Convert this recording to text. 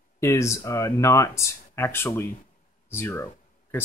is not actually 0. Okay,